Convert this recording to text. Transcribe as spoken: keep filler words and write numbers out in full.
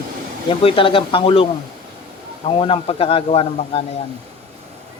Yan po yung talagang pangulong. Ang unang pagkakagawa ng bangka na yan.